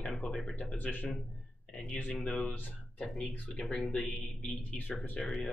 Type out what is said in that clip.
Chemical vapor deposition. And using those techniques, we can bring the BET surface area